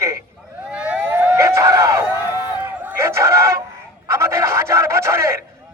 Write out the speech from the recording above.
এছাড়াও আমাদের হাজার বছরের।